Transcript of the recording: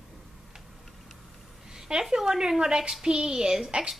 And if you're wondering what XPE is,